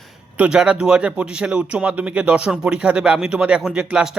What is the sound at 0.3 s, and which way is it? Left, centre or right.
A man's voice, centre.